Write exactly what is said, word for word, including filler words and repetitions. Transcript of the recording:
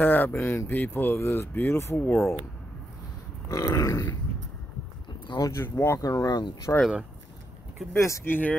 Happening, people of this beautiful world? I was just walking around the trailer. Kabisky here.